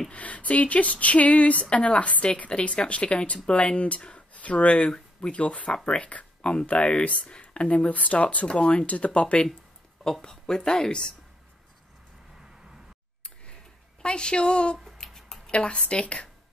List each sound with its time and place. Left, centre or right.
0.1 s speech: left
8.5 s speech: left
10.2 s a woman's voice: centre
14.0 s a woman's voice: left
15.1 s a sound: centre
15.5 s a woman's voice: left